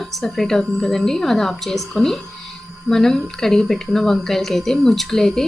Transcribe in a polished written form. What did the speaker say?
Separate అవుతుంది కదండి, అది ఆఫ్ చేసుకొని మనం కడిగి పెట్టుకున్న వంకాయలకైతే ముచ్చుకులు అయితే.